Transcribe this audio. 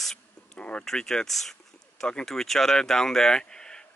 Or three cats talking to each other down there.